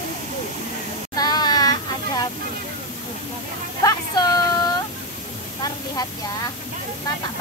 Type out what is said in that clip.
Kita ada bakso. Ntar lihat ya. Kita tak.